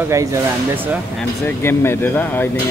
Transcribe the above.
गाइजहरू हान्दैछ, हामी चाहिँ गेम हेरेर अहिले।